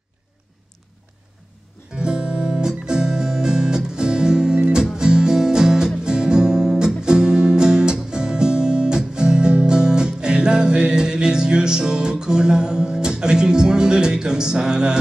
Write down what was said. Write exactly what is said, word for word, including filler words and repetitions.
Elle avait les yeux chocolat, avec une pointe de lait comme ça.